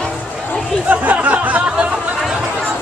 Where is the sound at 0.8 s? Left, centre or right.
Right.